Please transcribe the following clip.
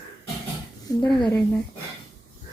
എന്തിനാ കരയുന്നേ?